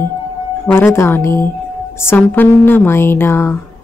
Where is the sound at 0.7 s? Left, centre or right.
Centre.